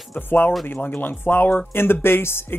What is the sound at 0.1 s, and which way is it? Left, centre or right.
Speech, left.